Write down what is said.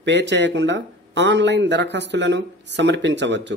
Pay చేయకుండా online దరఖాస్తులను సమర్పించవచ్చు.